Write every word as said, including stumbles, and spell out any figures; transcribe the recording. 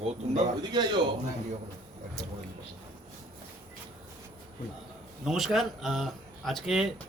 ও তোমরা ওইদিকে আইও। নমস্কার, আহ, আজকে।